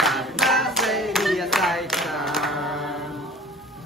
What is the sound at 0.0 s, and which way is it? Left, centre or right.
Clapping, centre.